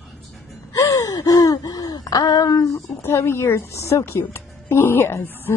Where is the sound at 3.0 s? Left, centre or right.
Left.